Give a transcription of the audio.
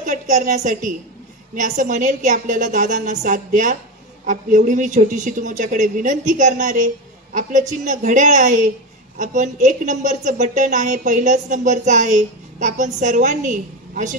Cut करण्यासाठी मी असं म्हणेल की आपल्याला दादांना साथ द्या. एवढी मी छोटीशी तुमच्याकडे विनंती करणार आहे. आपलं चिन्ह घड्याळ आहे, आपण एक नंबरचं बटन आहे, पहिलंच नंबरचं आहे, तर आपण सर्वांनी अशी.